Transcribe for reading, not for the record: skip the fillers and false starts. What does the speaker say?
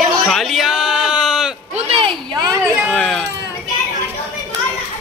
खा लिया। यार।